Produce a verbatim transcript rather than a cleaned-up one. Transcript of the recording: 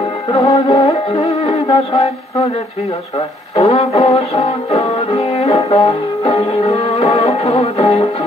রয়েছি আশায় রয়েছি আশায় ও গো সুচরিতা চির পরিচিতা।